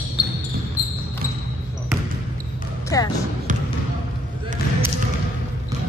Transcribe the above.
Cash.